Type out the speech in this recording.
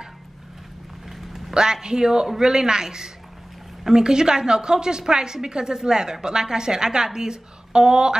Black heel, really nice. I mean, because you guys know Coach is pricey because it's leather. But like I said, I got these all,